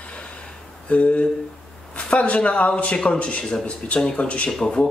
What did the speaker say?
Fakt, że na aucie kończy się zabezpieczenie, kończy się powłoka.